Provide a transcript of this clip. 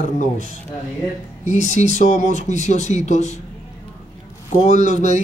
Y si somos juiciositos con los medicamentos.